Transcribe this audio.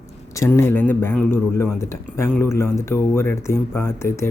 சென்னையிலேருந்து பெங்களூர் உள்ளே வந்துட்டேன். பெங்களூரில் வந்துட்டு ஒவ்வொரு இடத்தையும் பார்த்து.